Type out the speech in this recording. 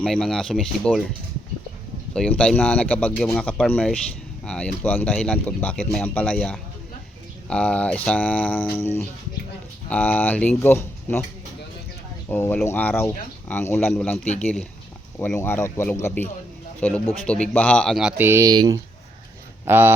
May mga sumisibol. So yung time na nagkabagyo mga ka-farmers, yun po ang dahilan kung bakit may ampalaya. Isang linggo, no? O 8 araw ang ulan, walang tigil. 8 araw at 8 gabi. So lubog sa tubig baha ang ating